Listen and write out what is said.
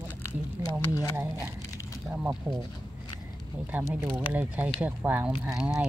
อยู่ที่เรามีอะไรอ่ะก็เอามาผูก นี่ทำให้ดูก็เลยใช้เชือกฟางมันหาง่าย